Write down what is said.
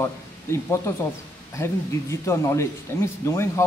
The importance of having digital knowledge. That means knowing how